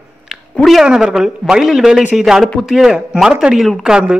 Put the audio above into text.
குடியானவர்கள் வயலில் வேலை செய்த அலுப்பு தீர மரத்தடியில் உட்கார்ந்து